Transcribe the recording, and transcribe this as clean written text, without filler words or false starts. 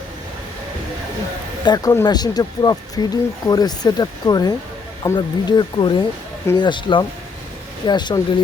এখন মেশিনটা পুরো ফিটিং করে সেট আপ করে আমরা ভিডিও করে নিয়ে আসলাম। Cash on delivery.